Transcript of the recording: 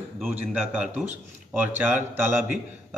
2 जिंदा कारतूस और 4 ताला भी।